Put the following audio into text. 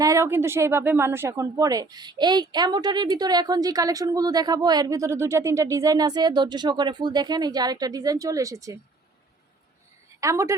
নাইরাও কিন্তু সেইভাবে মানুষ এখন পরে। এই এমব্রয়ডারির ভিতরে এখন যে কালেকশনগুলো দেখাবো, এর ভিতরে দুইটা তিনটা ডিজাইন আছে, ধৈর্য সহকারে ফুল দেখেন। এই যে আরেকটা ডিজাইন চলে এসেছে। এমব্রয়ডারি।